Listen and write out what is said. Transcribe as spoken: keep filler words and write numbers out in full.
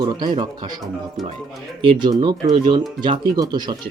রক্ষা সম্ভব নয়। এর জন্য প্রয়োজন জাতিগত সচেতনতা।